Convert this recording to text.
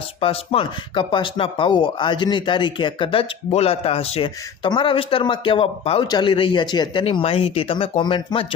આસપાસ પણ કપાસના ભાવો આજની તારીખે કદાચ બોલાતા હશે. તમારા વિસ્તારમાં કેવા ભાવ ચાલી રહ્યા છે તેની માહિતી તમે કોમેન્ટમાં.